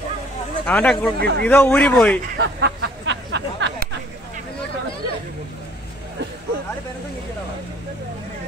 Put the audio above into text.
അവന്റെ ഇതോ ഊരി പോയി.